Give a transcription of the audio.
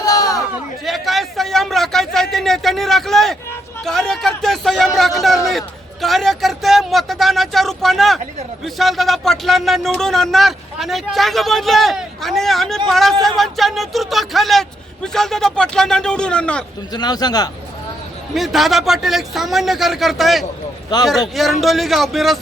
जे काय संयम राखायचा आहे ते नेत्यांनी राखलंय. कार्यकर्ते संयम राखणार नाहीत. कार्यकर्ते मतदानाच्या रूपानं विशालदादा पाटलांना निवडून आणणार आणि चांग बदले आणि आम्ही बाळासाहेबांच्या नेतृत्वाखालीच विशालदादा पाटलांना निवडून आणणार. तुमचं नाव सांगा. मी दादा पाटील, एक सामान्य कार्यकर्ता आहे. गाव? एरंडोली गाव, मिरज.